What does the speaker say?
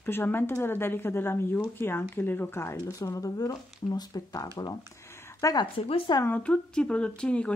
Specialmente delle Delica della Miyuki e anche le Rocaille, sono davvero uno spettacolo. Ragazzi, questi erano tutti i prodottini che ho